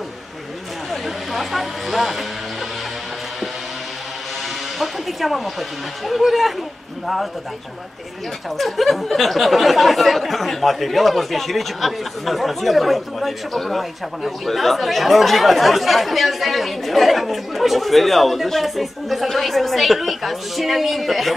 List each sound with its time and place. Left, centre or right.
1.3 s a sound: centre
4.7 s speech: centre
8.5 s speech: centre